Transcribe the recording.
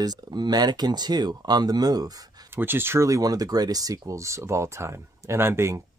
Mannequin 2 On the Move, which is truly one of the greatest sequels of all time. And I'm being